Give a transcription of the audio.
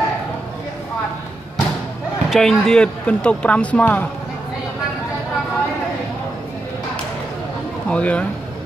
ចេញទៀតពិន្ទុ5ស្មើអូខេ។